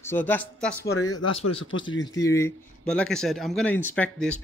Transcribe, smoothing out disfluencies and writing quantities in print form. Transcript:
So that's what it's supposed to do in theory. But like I said, I'm gonna inspect this.